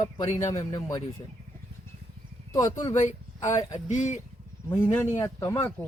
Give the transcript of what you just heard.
પરિણામ એમને મળ્યું છે. તો અતુલભાઈ, આ 2.5 મહિનાની આ તમાકુ.